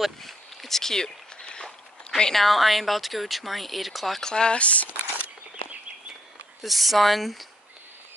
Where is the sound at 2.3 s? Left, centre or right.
Centre.